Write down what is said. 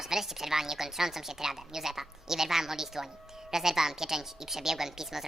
Aż wreszcie przerwałem niekończącą się tyradę Józefa i wyrwałem mu list z dłoni. Rozerwałem pieczęć i przebiegłem pismo z